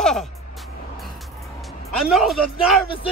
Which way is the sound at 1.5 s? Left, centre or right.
Centre.